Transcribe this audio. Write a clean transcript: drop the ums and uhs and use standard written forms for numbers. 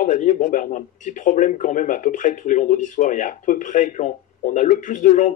A dit, bon, ben, on a un petit problème quand même à peu près tous les vendredis soirs et à peu près quand on a le plus de gens.